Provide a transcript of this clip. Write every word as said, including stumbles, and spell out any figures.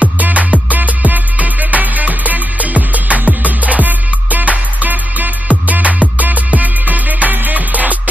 (no speech)